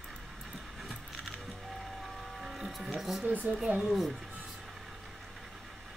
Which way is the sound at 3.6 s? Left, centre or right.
Right.